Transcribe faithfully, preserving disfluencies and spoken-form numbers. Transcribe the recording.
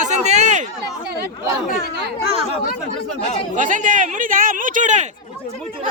வசந்தி, வசந்தி, முடிதா? மூச்சு விடு.